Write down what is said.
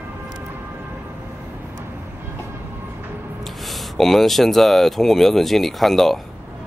我们现在通过瞄准镜里看到。